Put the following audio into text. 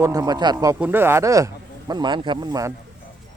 นธรรมชาติขอบคุณเด้ออาเด้อมันหมานครับมันหมาน